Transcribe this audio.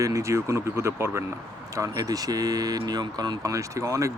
নিজেও কোনো বিপদে পড়বেন না, কারণ এদেশে নিয়মকানুন বাংলাদেশ থেকে অনেক।